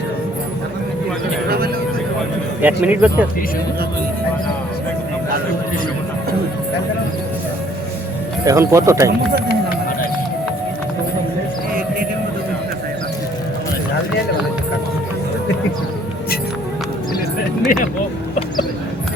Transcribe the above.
1 minute বাকি আছে। এখন কত টাইম?